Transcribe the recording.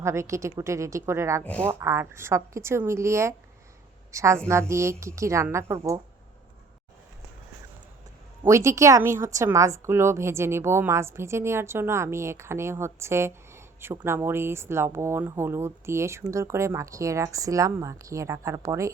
ভাবে কেটে কুটে রেডি করে রাখবো। আর সব কিছু মিলিয়ে সাজনা দিয়ে কি কি রান্না করব। ওইদিকে আমি হচ্ছে মাছগুলো ভেজে নিব। মাছ ভেজে নেওয়ার জন্য আমি এখানে হচ্ছে শুকনা মরিচ, লবণ, হলুদ দিয়ে সুন্দর করে মাখিয়ে রাখছিলাম। মাখিয়ে রাখার পরে।